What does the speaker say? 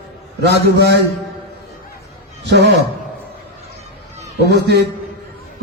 রাজু ভাই সহ উপস্থিত।